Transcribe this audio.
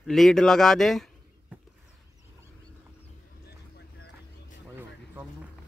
Lead लगा दे।